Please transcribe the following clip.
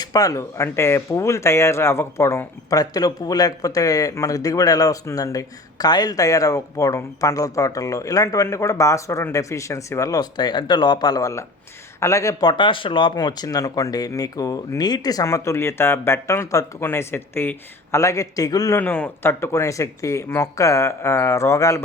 పుష్పాలు అంటే పువ్వులు తయారు అవ్వకపోవడం, ప్రత్తిలో పువ్వు లేకపోతే మనకు దిగుబడి ఎలా వస్తుందండి? కాయలు తయారవ్వకపోవడం పండ్ల తోటల్లో, ఇలాంటివన్నీ కూడా భాస్వరం డెఫిషియన్సీ వల్ల వస్తాయి, అంటే లోపాల వల్ల. అలాగే పొటాష్ లోపం వచ్చిందనుకోండి, మీకు నీటి సమతుల్యత, బెట్టను తట్టుకునే శక్తి, అలాగే తెగుళ్ళను తట్టుకునే శక్తి, మొక్క రోగాల.